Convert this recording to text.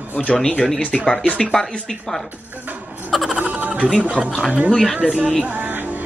Oh, Johnny, Johnny istighfar, istighfar, istighfar. Johnny buka-bukaan mulu ya dari.